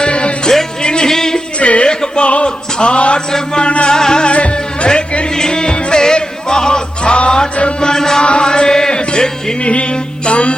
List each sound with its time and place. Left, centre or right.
0.0 s music: left; by 1.4 s centre
1.5 s a sound: left
1.9 s music: left
2.2 s a sound: left
2.7 s a man's voice: left
3.6 s music: left
3.8 s music: left
4.3 s music: left
5.3 s music: left
7.8 s music: left
8.2 s chant: left
9.0 s music: left
9.6 s music: left